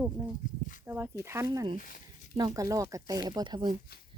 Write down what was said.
ลูกหนึ่งแต่ว่าสีท่านนั่น น้องกระลอกกระแตบ่ทะเบิง